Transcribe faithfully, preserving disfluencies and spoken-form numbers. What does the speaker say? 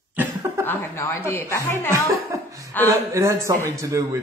I have no idea. But hey, Mel. Um, it, had, it had something to do with.